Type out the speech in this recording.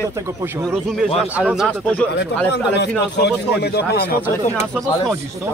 Do tego poziomu. Rozumiesz, ale nasz poziom, ale finansowo schodzisz, tak? Ale finansowo schodzisz, co?